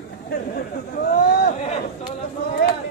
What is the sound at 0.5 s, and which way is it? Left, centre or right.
Chatter, left.